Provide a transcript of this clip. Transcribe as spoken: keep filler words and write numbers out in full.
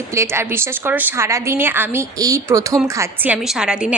Plate. আর বিশ্বাস করো, সারাদিনে আমি এই প্রথম খাচ্ছি। আমি সারাদিনে।